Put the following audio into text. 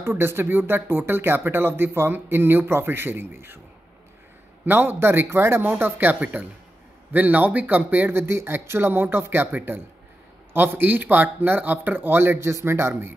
To distribute the total capital of the firm in new profit sharing ratio. Now the required amount of capital will now be compared with the actual amount of capital of each partner after all adjustments are made.